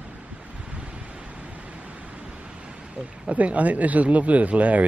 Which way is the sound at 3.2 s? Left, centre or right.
Right.